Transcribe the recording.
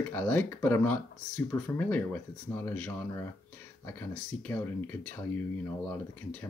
I like, but I'm not super familiar with. It's not a genre I kind of seek out and could tell you, a lot of the contemporary.